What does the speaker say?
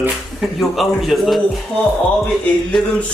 Yok, almayacağız da. Oha abi, ellerim.